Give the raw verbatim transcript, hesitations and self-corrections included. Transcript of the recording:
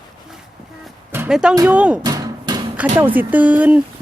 ไม่ต้องยุ่ง เข้าเจ้าสิตื่น